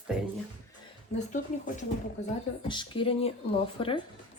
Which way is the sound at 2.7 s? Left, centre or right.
Centre.